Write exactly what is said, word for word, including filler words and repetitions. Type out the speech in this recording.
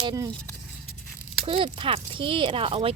เป็น พืชผักที่เราเอาไว้